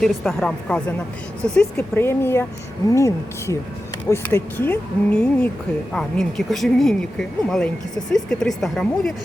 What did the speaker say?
400 грам вказано. Сосиски премія Мінкі. Ось такі мініки. А, мінки, кажу, мініки. Ну, маленькі сосиски, 300 грамові.